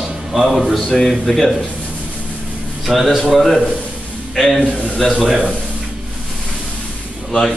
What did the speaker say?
I would receive the gift. So that's what I did. And that's what happened. Like,